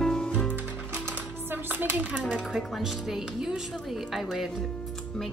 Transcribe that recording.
So I'm just making kind of a quick lunch today. Usually I would make